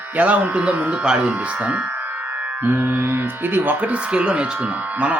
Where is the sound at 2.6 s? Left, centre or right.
Right.